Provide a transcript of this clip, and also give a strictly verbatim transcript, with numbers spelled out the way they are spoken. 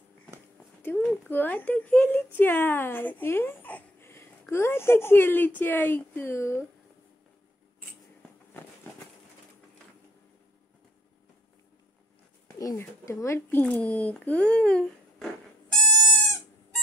তোমার কত খেলি চাই, এ কত খেলি চাই গো। এই না তোমার পিকু।